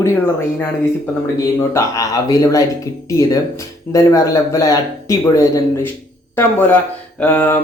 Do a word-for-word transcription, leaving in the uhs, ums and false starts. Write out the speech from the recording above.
കൂടിയുള്ള റെയിനാണ് ഗൈസ് ഇപ്പം നമ്മുടെ ഗെയിമിലോട്ട് അവൈലബിൾ ആയിട്ട് കിട്ടിയത്. എന്തായാലും വേറെ ലെവലായി അടിപൊളിയായിട്ടുണ്ട്. ഇഷ്ടം പോലെ.